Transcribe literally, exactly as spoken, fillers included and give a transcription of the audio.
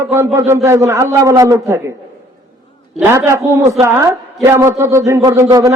যতক্ষণ পর্যন্ত একজন আল্লাহ ওয়ালা লোক থাকে। লা তাকুমু সাআ, কিয়ামত ততদিন পর্যন্ত হবে না।